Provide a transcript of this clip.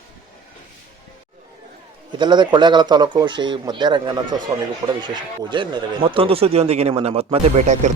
ಇದಲ್ಲದೆ ಕೊಳ್ಳೇಗಾಲ ತಾಲೂಕು ಶ್ರೀ ಮಧ್ಯರಂಗನಾಥ ಸ್ವಾಮಿಗೂ ಕೂಡ ವಿಶೇಷ ಪೂಜೆ ನೆರವೇರಿತು. ಮತ್ತೊಂದು ಸುದ್ದಿಯೊಂದಿಗೆ ನಿಮ್ಮನ್ನು ಮತ್ತೆ ಮತ್ತೆ ಭೇಟಿ ಆಗ್ತಿರ್ತೀನಿ.